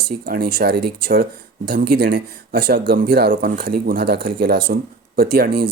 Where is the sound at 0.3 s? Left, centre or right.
Right.